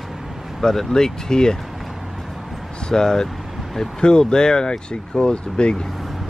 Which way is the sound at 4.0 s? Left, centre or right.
Left.